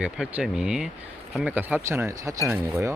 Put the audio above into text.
8.2, 판매가 4,000원, 4,000원이고요.